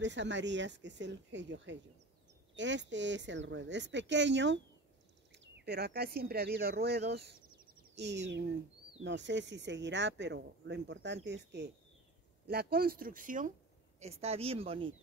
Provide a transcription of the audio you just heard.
Amarillas, que es el Jeyo Jeyo. Este es el ruedo. Es pequeño, pero acá siempre ha habido ruedos y no sé si seguirá, pero lo importante es que la construcción está bien bonita.